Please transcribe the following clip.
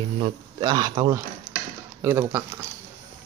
Note, ah, tau lah. Ayo kita buka.